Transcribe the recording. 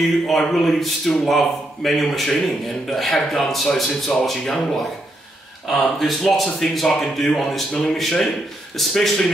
I really still love manual machining and have done so since I was a young bloke. There's lots of things I can do on this milling machine, especially